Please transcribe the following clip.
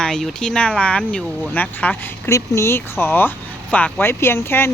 อยู่ที่หน้าร้านอยู่นะคะ คลิปนี้ขอฝากไว้เพียงแค่